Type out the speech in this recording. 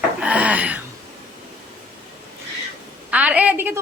আর এদিকে।